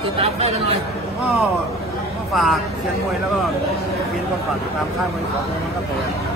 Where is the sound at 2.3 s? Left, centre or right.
Centre.